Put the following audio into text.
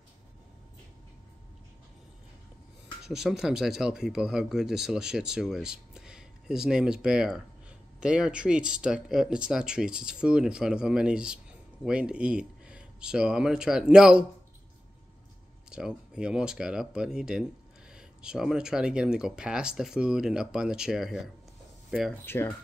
So sometimes I tell people how good this little Shih Tzu is. His name is Bear. They are treats stuck. It's not treats. It's food in front of him, and he's waiting to eat. So I'm going to try. No! So he almost got up, but he didn't. So I'm going to try to get him to go past the food and up on the chair here. Bear, chair.